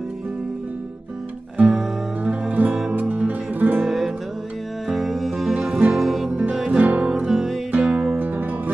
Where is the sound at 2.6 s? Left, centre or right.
Right.